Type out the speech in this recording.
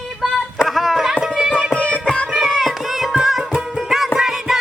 আহা। কি যাবে জীবন না যায়।